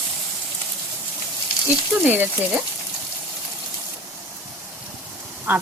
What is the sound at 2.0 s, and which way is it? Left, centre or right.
Speech, right.